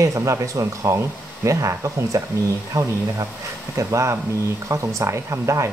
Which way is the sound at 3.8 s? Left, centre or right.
Right.